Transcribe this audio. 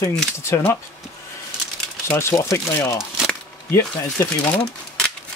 Things to turn up. So that's what I think they are. Yep, that is definitely one of them.